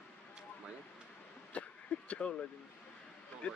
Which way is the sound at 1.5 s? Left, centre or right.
Left.